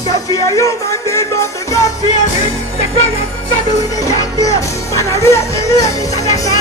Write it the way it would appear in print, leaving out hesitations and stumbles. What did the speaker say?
No fear human being, but me God fear him. The prayer, God do in the young day. Man, I rape the ladies and that's.